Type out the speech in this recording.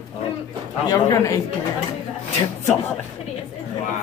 Yeah, we're going to eighth period. It's all. Wow.